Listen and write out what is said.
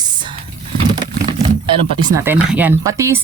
Anong patis natin? Yan, patis.